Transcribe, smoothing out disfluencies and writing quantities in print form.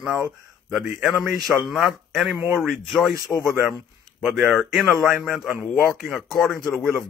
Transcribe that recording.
Now that the enemy shall not anymore rejoice over them, but they are in alignment and walking according to the will of